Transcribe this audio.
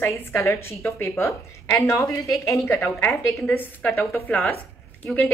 Size colored sheet of paper, and now we will take any cutout. I have taken this cutout of flowers. You can